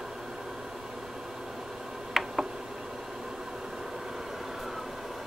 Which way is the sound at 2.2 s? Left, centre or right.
Centre.